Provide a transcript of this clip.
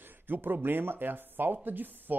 Que o problema é a falta de foco.